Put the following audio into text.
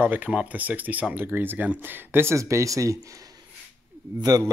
Probably come up to 60 something degrees again. This is basically the